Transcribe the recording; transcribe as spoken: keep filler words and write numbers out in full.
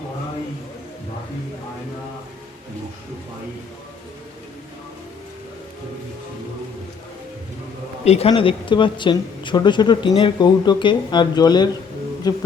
এখানে দেখতে পাচ্ছেন ছোট ছোট টিনের কৌটোকে আর জলের যে।